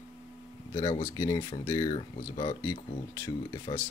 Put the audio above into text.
that I was getting from there was about equal to if I